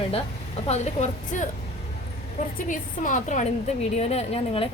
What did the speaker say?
അപ്പോൾ അതിൽ കുറച്ച് കുറച്ച് പീസസ് മാത്രമാണ് ഇന്നത്തെ വീഡിയോയിൽ ഞാൻ നിങ്ങളെ.